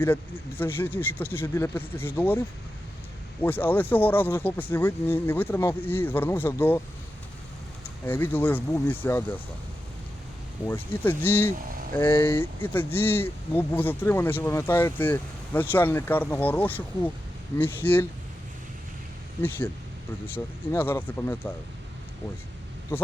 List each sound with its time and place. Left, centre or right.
0.0 s speech: centre
3.4 s speech: centre
8.0 s speech: centre
10.7 s speech: centre
19.4 s speech: centre